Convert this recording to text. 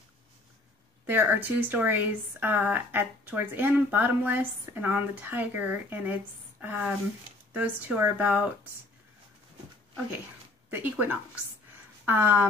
There are two stories towards the end, Bottomless and On the Tiger, and it's those two are about, okay, the equinox.